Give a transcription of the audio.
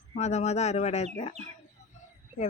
மொத மொத அறுவடை இதுதான்.